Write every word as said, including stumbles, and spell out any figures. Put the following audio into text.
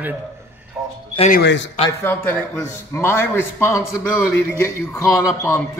Anyways, I felt that it was my responsibility to get you caught up on